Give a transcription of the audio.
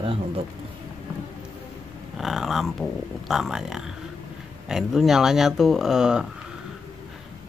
Untuk lampu utamanya. Nah, itu nyalanya tuh.